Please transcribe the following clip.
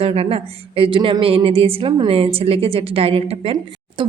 দরকার না, এর জন্য আমি এনে দিয়েছিলাম মানে ছেলেকে যে একটা ডায়েরি একটা পেন। তো।